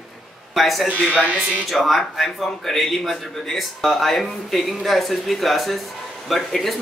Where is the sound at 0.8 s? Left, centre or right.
Right.